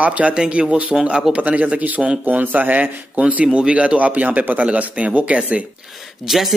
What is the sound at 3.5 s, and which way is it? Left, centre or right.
A man's voice, right.